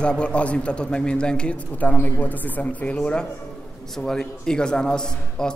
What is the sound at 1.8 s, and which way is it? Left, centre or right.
Speech, left.